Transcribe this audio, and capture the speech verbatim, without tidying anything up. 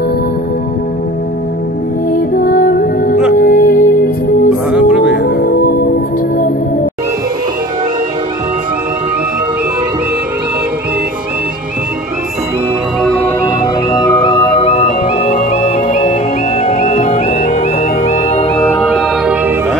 Nou, we gaan het proberen.